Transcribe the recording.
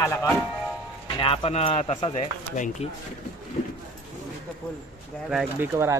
आला कॉल आणि हा पण तसाच आहे व्यंकी ट्रॅक बीकवर.